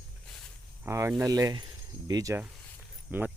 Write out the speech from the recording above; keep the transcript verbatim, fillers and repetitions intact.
ಆ ಹಣ್ಣಲ್ಲೇ ಬೀಜ ಮತ್ತು.